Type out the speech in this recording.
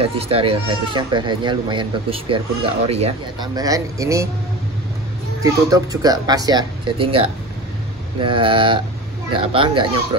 Jadi steril, harusnya bahannya lumayan bagus biarpun nggak ori ya. Ya, tambahan ini ditutup juga pas ya, jadi nggak nyobrok.